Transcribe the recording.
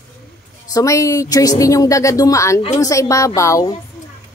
So may choice din yung daga dumaan doon sa ibabaw.